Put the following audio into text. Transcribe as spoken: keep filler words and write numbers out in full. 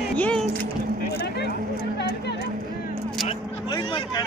Yes.